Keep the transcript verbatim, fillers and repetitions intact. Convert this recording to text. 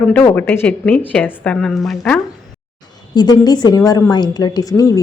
ఉంటే ఒకటే చట్నీ చేస్తానన్నమాట. ఇదండి శనివారం మా ఇంట్లో టిఫిన్.